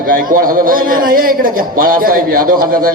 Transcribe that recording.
गायकवाड हजर झालेले हो, ना, ना, या इकडे घ्या. बाळासाहेब यादव हजर झाले.